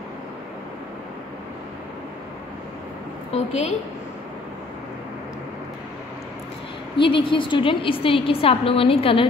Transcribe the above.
Okay, ये देखिए student, इस तरीके से आप लोगों ने कलर।